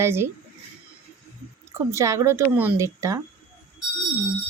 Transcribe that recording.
বালাজি। খুব জাগ্রত মন্দিরটা।